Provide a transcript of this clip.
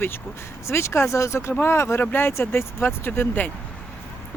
Звичка, зокрема, виробляється десь 21 день.